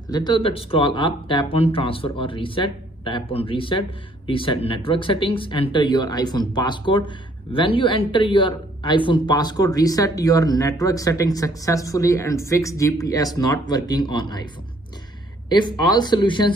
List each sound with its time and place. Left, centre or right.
0.1 s speech: centre
15.5 s speech: centre